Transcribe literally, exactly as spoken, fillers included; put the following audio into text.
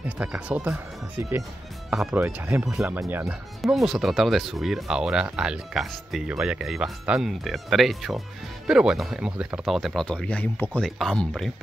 Esta casota, así que aprovecharemos la mañana. Vamos a tratar de subir ahora al castillo. Vaya que hay bastante trecho, pero bueno, hemos despertado temprano, todavía hay un poco de hambre.